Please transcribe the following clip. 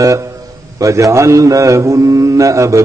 فجعلناهن.